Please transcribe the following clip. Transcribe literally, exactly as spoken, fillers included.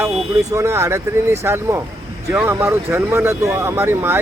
ઓગણીસો ને આડત્રીસની સાલમાં જ્યાં અમારો જન્મ નહોતો, અમારી મા.